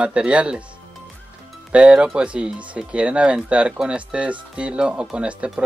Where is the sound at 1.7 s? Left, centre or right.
Centre.